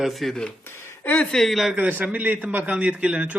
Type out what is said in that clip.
Tavsiye ediyorum. Evet sevgili arkadaşlar, Milli Eğitim Bakanlığı yetkililerine çok